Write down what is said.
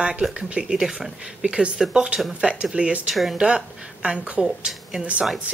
Bag look completely different because the bottom effectively is turned up and caught in the sides.